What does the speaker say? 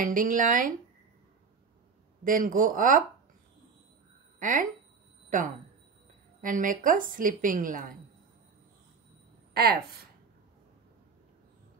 Ending line, then go up and turn and make a sleeping line. F.